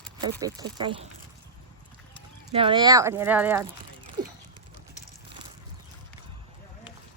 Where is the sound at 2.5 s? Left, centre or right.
Centre.